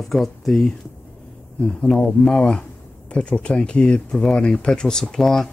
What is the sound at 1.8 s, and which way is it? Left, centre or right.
Speech, centre.